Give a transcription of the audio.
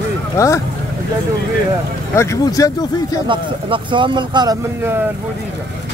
ها؟ زادوا فيها. راكبوا زادوا فيه ثاني. نقصوها من القرع من البوديجه.